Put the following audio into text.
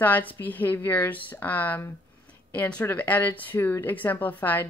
Thoughts, behaviors, and sort of attitude exemplified.